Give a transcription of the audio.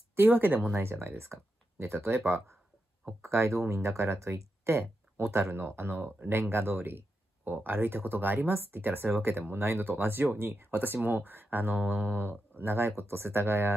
っていうわけでもないじゃないですか。で、例えば、北海道民だからといって、小樽のあのレンガ通りを歩いたことがありますって言ったらそういうわけでもないのと同じように、私も、長いこと世田谷